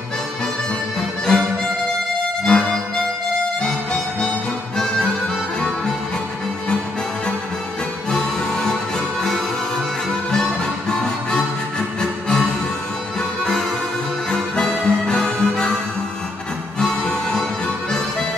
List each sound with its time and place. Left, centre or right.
1.3 s music: centre
4.7 s music: centre
8.1 s music: centre
10.3 s music: centre
14.3 s music: centre
17.1 s music: centre